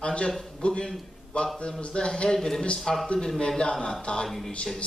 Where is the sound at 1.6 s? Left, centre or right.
Left; by 3.4 s centre.